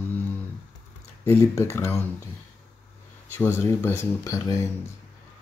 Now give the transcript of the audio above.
Early background. She was raised by single parents.